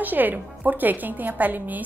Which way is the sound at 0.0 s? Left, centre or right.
Right.